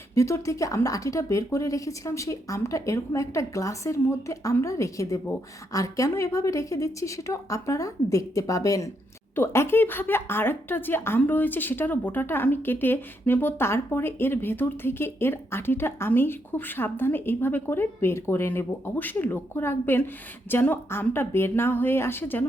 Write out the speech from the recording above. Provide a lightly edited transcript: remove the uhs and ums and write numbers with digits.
ভিতর থেকে আমরা আটিটা বের করে রেখেছিলাম, সেই আমটা এরকম একটা গ্লাসের মধ্যে আমরা রেখে দেব। আর কেন এভাবে রেখে দিচ্ছি সেটাও আপনারা দেখতে পাবেন। তো একইভাবে আর একটা যে আম রয়েছে সেটারও বোটাটা আমি কেটে নেব। তারপরে এর ভেতর থেকে এর আটিটা আমি খুব সাবধানে এইভাবে করে বের করে নেব। অবশ্যই লক্ষ্য রাখবেন যেন আমটা বের না হয়ে আসে, যেন।